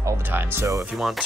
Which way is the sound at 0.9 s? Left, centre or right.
Centre.